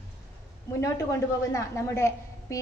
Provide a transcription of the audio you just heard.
മുന്നോട്ട് കൊണ്ടുപോകുന്ന നമ്മുടെ